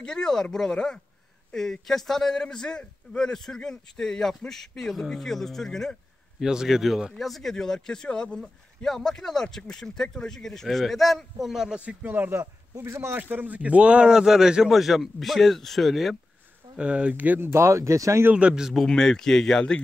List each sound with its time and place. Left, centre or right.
0.0 s a man's voice: centre
6.4 s a man's voice: centre
11.7 s speech: centre
12.0 s speech: right
12.4 s speech: right
13.2 s speech: right
14.1 s a man's voice: centre
16.7 s speech: right
17.1 s speech: right
17.4 s speech: right
18.5 s a man's voice: centre
18.9 s a man's voice: centre